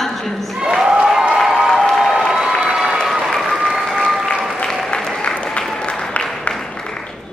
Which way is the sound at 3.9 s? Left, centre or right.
Centre.